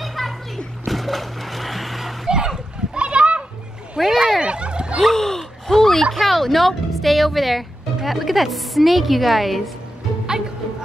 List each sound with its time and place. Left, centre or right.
0.0 s music: centre
0.8 s a sound: centre
2.2 s splash: right
3.0 s children playing: right
4.0 s a sound: centre
4.4 s turkey: right
5.1 s gasp: centre
5.7 s a sound: centre
6.1 s speech: centre